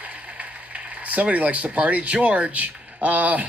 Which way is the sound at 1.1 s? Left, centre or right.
Right.